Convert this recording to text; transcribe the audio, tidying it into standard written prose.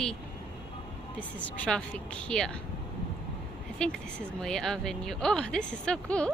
This is traffic here. I think this is Moi Avenue. Oh, this is so cool.